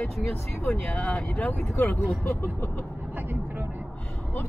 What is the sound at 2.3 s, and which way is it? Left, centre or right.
Vehicle, left.